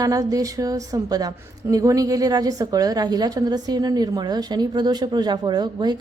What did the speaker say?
नाना देश संपदा. निघोनी गेले राजे सकळ, राहिला चंद्रसेन निर्मळ. शनी प्रदोष प्रजाफळ, भय.